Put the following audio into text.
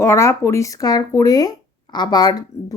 কড়া পরিষ্কার করে আবার।